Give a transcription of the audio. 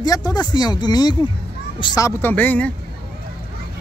O dia todo assim, o domingo, o sábado também, né?